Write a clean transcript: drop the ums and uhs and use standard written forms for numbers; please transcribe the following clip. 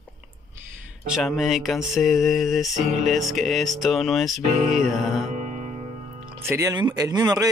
Ya me cansé de decirles que esto no es vida. Sería el mismo re.